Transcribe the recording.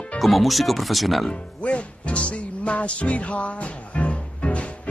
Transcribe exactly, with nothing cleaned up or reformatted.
Como músico profesional. Went to see my sweetheart.